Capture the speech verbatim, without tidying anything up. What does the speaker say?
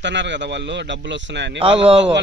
చెప్తున్నారు కదా వాళ్ళు డబ్బులు వస్తున్నాయని. అవు, అవు.